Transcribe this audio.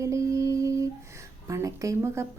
பணக்கை முகப்ப.